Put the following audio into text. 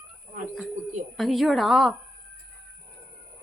കുത്തിയോ? അയ്യോടാ.